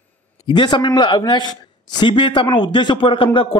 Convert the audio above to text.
ఇదే సమయంలో అవినాష్ సిబిఐ తమను ఉద్దేశపూర్వకంగా